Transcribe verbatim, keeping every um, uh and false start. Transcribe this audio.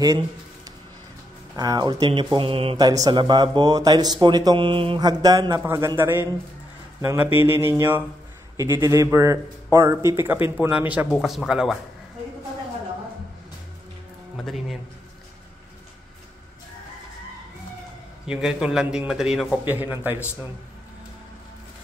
Uh, ultim nyo pong tiles sa lababo. Tiles po nitong hagdan, napakaganda rin. Nang napili ninyo, i-deliver or pipick upin po namin siya bukas makalawa. Madali na yan. Yung ganitong landing, madali nang kopyahin ng tiles nun.